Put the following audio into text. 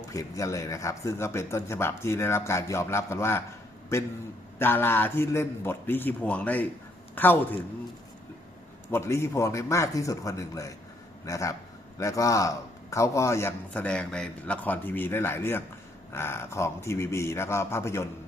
เห็นกันเลยนะครับ ซึ่งก็เป็นต้นฉบับที่ได้รับการยอมรับกันว่า เป็นดาราที่เล่นบทลี้คิมฮวงได้เข้าถึง บทลี้คิมฮวงได้มากที่สุดคนหนึ่งเลย นะครับ แล้วก็เขาก็ยังแสดงในละครทีวีได้หลายเรื่อง ของทีวีบีแล้วก็ภาพยนตร์